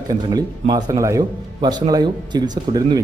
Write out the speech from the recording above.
കേന്ദ്രങ്ങളിൽ മാസങ്ങളായോ വർഷങ്ങളായോ ചികിത്സ തുടരുന്നുവെങ്കിൽ.